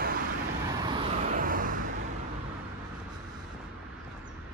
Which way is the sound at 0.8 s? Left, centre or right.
Centre.